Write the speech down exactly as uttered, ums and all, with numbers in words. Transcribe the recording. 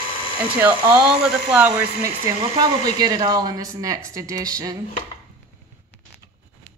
until all of the flour is mixed in. We'll probably get it all in this next edition.